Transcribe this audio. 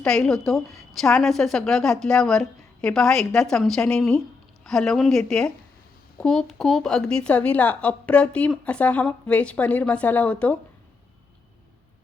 Style होतो. छान असं सगळं घातल्यावर हे पहा, एकदा चमच्याने मी हलवून घेते. खूप खूप अगदी चवीला अप्रतिम असा हा व्हेज पनीर मसाला होतो.